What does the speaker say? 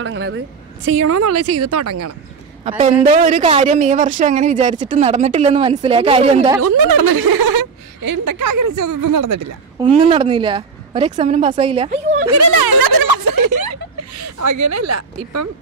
തുടങ്ങണത് ചെയ്യണോന്നുള്ളത് ചെയ്ത് തുടങ്ങണം. അപ്പൊ എന്തോ ഒരു കാര്യം ഈ വർഷം അങ്ങനെ വിചാരിച്ചിട്ട് നടന്നിട്ടില്ലെന്ന് മനസ്സിലായ കാര്യം എന്താ? ഒന്നും നടന്നിട്ടില്ല. എന്തൊക്കെ ആഗ്രഹിച്ചതൊന്നും നടന്നിട്ടില്ല. ഒന്നും നടന്നില്ല. ഒരു എക്സാമിനും പാസ്സായില്ല. അയ്യോ, അങ്ങനെയല്ല, എല്ലാത്തിനും പാസ്സായി. അങ്ങനെയല്ല, ഇപ്പം.